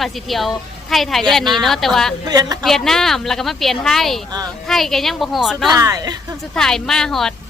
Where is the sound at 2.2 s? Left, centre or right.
Centre.